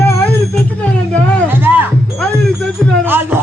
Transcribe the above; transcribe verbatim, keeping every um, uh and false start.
ஐயரு செத்துட்டாரா? ஐயரு செத்துட்டாரா? ஐயோ.